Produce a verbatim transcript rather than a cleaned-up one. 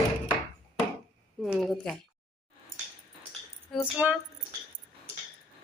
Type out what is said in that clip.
Hmm, good guy. Sushma.